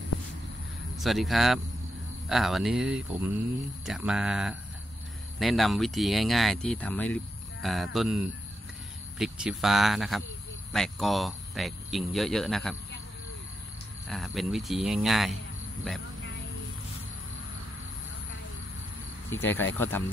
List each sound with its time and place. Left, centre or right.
0.9 s speech: centre
14.0 s speech: centre
19.3 s speech: centre